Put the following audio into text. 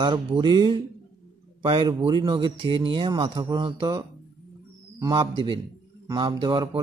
তার বুড়ি পায়ের বুড়ি নখের থেকে নিয়ে মাথা পর্যন্ত মাপ দিবেন। মাপ দেওয়ার পরে।